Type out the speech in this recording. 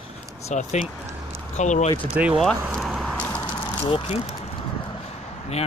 So I think Collaroy to DY, walking, an hour.